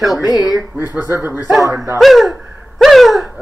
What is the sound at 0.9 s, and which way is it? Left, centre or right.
Speech, right.